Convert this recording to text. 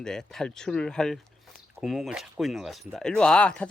탈출을 할 구멍을 찾고 있는 것 같습니다. 일로 와.